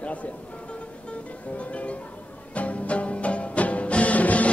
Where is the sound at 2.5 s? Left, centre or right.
Left.